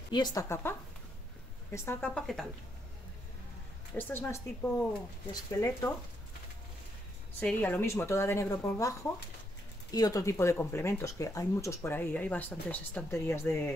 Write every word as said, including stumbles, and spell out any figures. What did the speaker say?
Y esta capa, esta capa, ¿qué tal? Esta es más tipo de esqueleto, sería lo mismo, toda de negro por bajo y otro tipo de complementos, que hay muchos por ahí, hay bastantes estanterías de,